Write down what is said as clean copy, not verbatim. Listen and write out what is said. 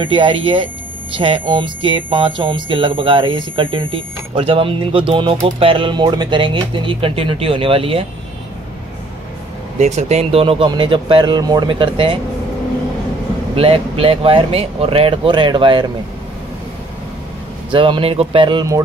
आ रही है 6 ओम्स के 5 ओम्स के लगभग आ रही है इसकी कंटिन्यूटी। और जब हम इनको दोनों को पैरेलल मोड में करेंगे तो इनकी कंटिन्यूटी होने वाली है। देख सकते हैं इन दोनों को हमने जब पैरेलल मोड में करते हैं, black black wire में और रेड को रेड वायर में, जब हमने इनको पैरेलल मोड।